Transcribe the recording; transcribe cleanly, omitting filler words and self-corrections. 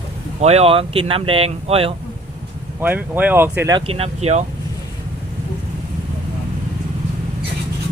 หวยออกกินน้ำแดง โอ้ย หวยออกเสร็จแล้วกินน้ำเขียว